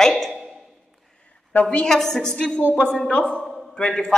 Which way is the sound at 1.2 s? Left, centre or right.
Left.